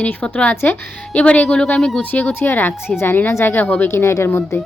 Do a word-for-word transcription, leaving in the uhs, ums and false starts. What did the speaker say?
জিনিসপত্র আছে। এবার এগুলোকে আমি গুছিয়ে গুছিয়ে রাখছি, জানি না জায়গা হবে কিনা এটার মধ্যে।